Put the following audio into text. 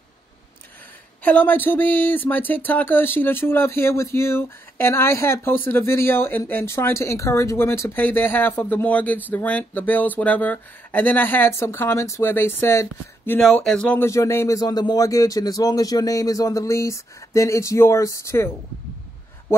Hello, my tubies, my TikTokers, Sheila Truelove here with you. And I had posted a video and trying to encourage women to pay their half of the mortgage, the rent, the bills, whatever. And then I had some comments where they said, you know, as long as your name is on the mortgage and as long as your name is on the lease, then it's yours too.